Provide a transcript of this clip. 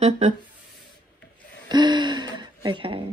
Okay.